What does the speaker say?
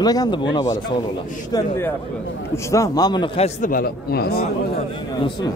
Ulagandi bu ona bola sog'liqlar. 3dan deyapti. 3dan? Mana buni qaysisi bola onasi? Bunisimi?